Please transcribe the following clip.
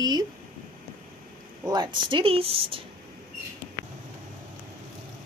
Let's do this.